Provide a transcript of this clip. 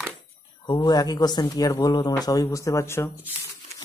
হুবহু একই কোশ্চেন, কি আর বলবো, তোমরা সবই বুঝতে পারছো।